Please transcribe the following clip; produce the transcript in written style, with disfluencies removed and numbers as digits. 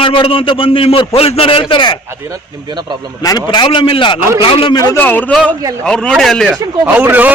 ಮಾಡಬಾರ್ದು ಅಂತ ಬಂದು ನಿಮ್ಮವ್ರು ಪೊಲೀಸ್ನವ್ರು ಹೇಳ್ತಾರೆ. ಅದೇನೋ ನಿಮ್ದೇನೋ ಪ್ರಾಬ್ಲಮ್. ನನ್ನ ಪ್ರಾಬ್ಲಮ್ ಇಲ್ಲ, ನನ್ನ ಪ್ರಾಬ್ಲಮ್ ಇರೋದು ಅವ್ರದ್ದು. ಅವ್ರು ನೋಡಿ ಅಲ್ಲಿ ಅವರು.